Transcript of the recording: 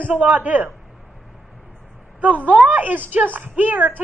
The law do? The law is just here to